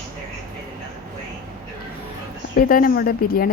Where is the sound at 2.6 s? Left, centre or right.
Left.